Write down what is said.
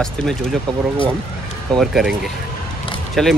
रास्ते में जो जो कवर होगा वो हम कवर करेंगे। चलिए।